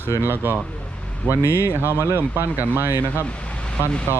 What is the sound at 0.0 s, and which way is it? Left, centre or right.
Speech, right.